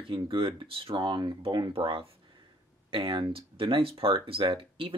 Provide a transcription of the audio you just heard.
Good, strong bone broth. And the nice part is that even